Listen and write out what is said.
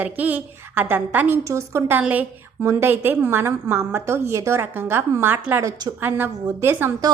అదంతా నేను చూసుకుంటానులే, ముందైతే మనం మా అమ్మతో ఏదో రకంగా మాట్లాడొచ్చు అన్న ఉద్దేశంతో.